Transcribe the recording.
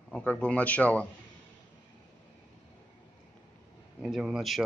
Он как бы в начало. Идем в начало.